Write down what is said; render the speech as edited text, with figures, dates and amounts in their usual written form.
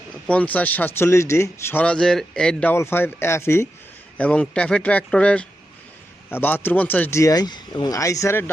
5047D, স্বরাজের 855 FE এবং ট্যাফে ট্র্যাক্টরের 7250 DI এবং আইসারের।